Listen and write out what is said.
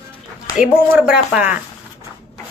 Ibu umur berapa?